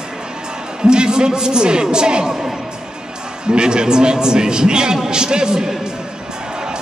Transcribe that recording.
Die 15, Tom. Mit der 20, Jan Steffen.